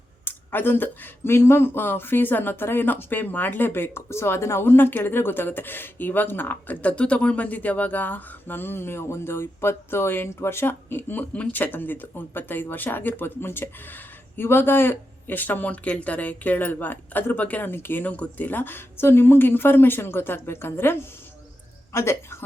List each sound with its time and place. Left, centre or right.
0.3 s a woman's voice: left